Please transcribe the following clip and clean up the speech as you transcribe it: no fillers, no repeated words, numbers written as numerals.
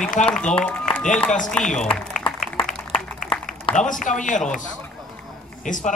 Ricardo del Castillo. Damas y caballeros, es para